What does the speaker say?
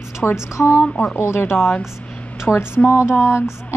Towards calm or older dogs, towards small dogs,